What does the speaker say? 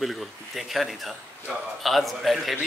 देखा नहीं था, आज बैठे भी।